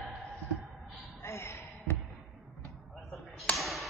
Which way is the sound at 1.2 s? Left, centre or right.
Left.